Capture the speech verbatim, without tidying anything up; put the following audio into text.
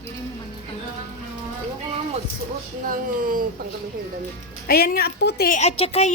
Ayoko nga magsuot ng tanggalin ko yung damit. Ayan nga, puti at saka.